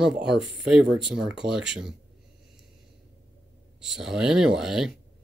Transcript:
One of our favorites in our collection. So anyway,